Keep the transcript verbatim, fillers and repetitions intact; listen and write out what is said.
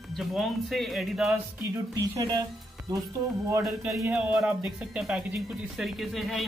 जबोंग से एडिडास की जो टी शर्ट है दोस्तों वो ऑर्डर करी है और आप देख सकते हैं पैकेजिंग कुछ इस तरीके से है।